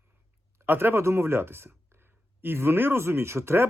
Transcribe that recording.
А треба домовлятися. І вони розуміють, що треба.